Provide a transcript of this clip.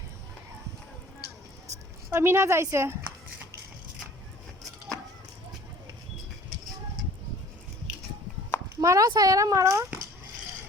ওই মিনা যাইছে। মারো সায়ারা, মারো।